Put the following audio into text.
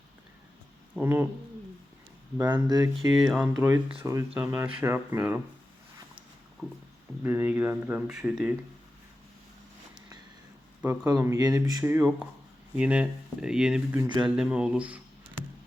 Onu bendeki Android, o yüzden ben şey yapmıyorum. Beni ilgilendiren bir şey değil. Bakalım, yeni bir şey yok. Yine yeni bir güncelleme olur.